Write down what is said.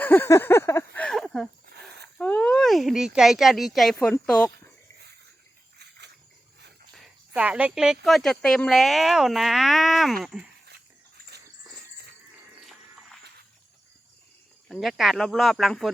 โอ้ย ดีใจจ้า ดีใจฝนตก สระเล็กๆก็จะเต็มแล้วน้ำ บรรยากาศรอบๆหลังฝน